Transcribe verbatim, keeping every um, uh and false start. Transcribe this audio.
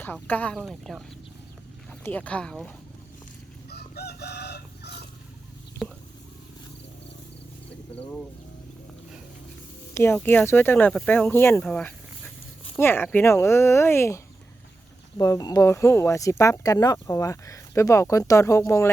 ขาวกลางเลยพี่น้อง ขาวเตี้ยขาว เกี่ยวเกี่ยวช่วยจังหน่อยไปไปโรงเรียนเพราะว่า ยากพี่น้องเอ้ย บ่บ่ฮู้ว่าสิปรับกันเนาะเพราะว่าไปบอกคนตอนหกโมง